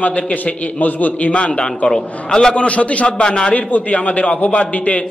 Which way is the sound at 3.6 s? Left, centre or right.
Left.